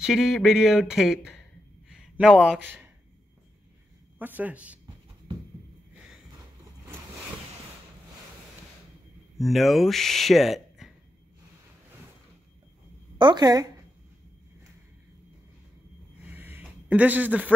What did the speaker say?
CD, radio, tape, no aux. What's this? No shit. Okay. And this is the